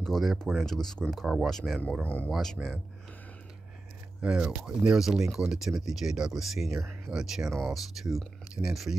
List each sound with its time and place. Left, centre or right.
0.0 s speech: centre
1.2 s speech: centre
1.5 s speech: centre
2.0 s speech: left
4.2 s speech: centre